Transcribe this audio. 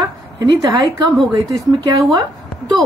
यानी दहाई कम हो गई, तो इसमें क्या हुआ? 2।